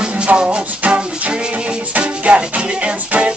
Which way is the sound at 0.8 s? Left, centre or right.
Right.